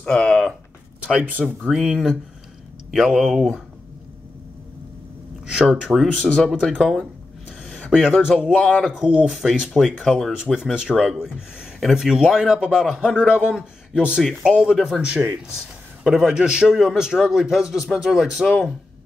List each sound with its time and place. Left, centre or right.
0.0 s speech: centre
1.7 s speech: centre
5.7 s speech: centre
8.2 s speech: centre
10.3 s speech: centre